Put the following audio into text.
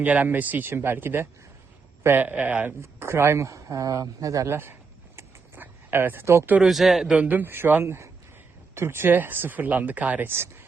Dengelenmesi için belki de ve crime ne derler? Evet, Doktor Öz'e döndüm. Şu an Türkçe sıfırlandı, kahretsin.